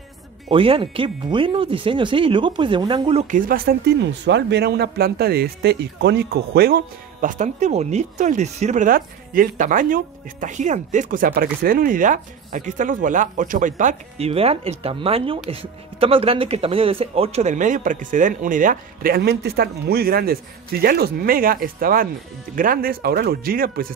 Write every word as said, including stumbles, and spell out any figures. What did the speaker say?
Oigan, qué buenos diseños, ¿eh? Y luego pues de un ángulo que es bastante inusual ver a una planta de este icónico juego. Bastante bonito al decir verdad. Y el tamaño está gigantesco, o sea, para que se den una idea, aquí están los Voilà ocho Byte Pack. Y vean el tamaño, es, está más grande que el tamaño de ese ocho del medio, para que se den una idea. Realmente están muy grandes. Si ya los Mega estaban grandes, ahora los Giga pues.